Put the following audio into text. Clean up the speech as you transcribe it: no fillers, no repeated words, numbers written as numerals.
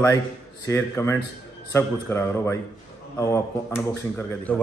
Like share comments सब कुछ करा करो भाई। आओ आपको अनबॉक्सिंग करके दिखा। तो।